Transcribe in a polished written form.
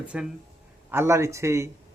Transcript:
আল্লাহর ইচ্ছেই।